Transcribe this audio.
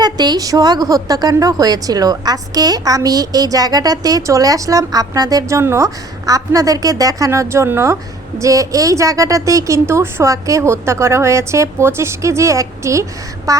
জায়গাতেই সোহাগ হত্যাকাণ্ড হয়েছিল। আজকে আমি এই জায়গাটাতে চলে আসলাম আপনাদের জন্য, আপনাদেরকে দেখানোর জন্য যে এই জায়গাটাতেই কিন্তু সোহাগকে হত্যা করা হয়েছে। 25 কেজি একটি